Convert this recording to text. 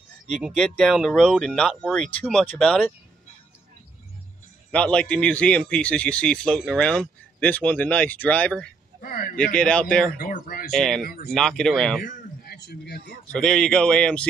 You can get down the road and not worry too much about it. Not like the museum pieces you see floating around. This one's a nice driver. You get out there and knock it around. So there you go, AMC.